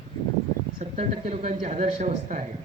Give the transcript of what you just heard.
70% लोकांची आदर्श अवस्था आहे.